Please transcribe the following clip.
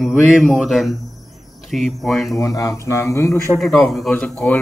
Way more than 3.1 amps. Now I'm going to shut it off because the coil